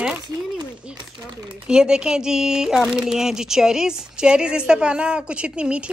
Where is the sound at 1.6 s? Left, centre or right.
Centre.